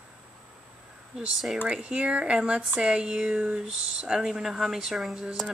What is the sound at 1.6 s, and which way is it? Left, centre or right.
Speech, centre.